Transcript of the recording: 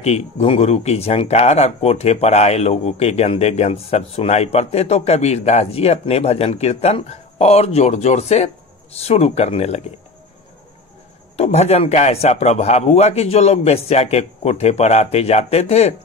की घुंघरू की झंकार और कोठे पर आए लोगों के गंदे गंध सब सुनाई पड़ते, तो कबीरदास जी अपने भजन कीर्तन और जोर जोर से शुरू करने लगे। तो भजन का ऐसा प्रभाव हुआ कि जो लोग वेश्या के कोठे पर आते जाते थे।